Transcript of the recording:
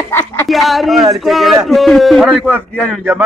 Here is God. Maana nilikuwa nafikiria ni jamaa.